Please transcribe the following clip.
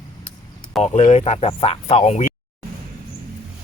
ออกเลยตัดแบบสะ2 วิ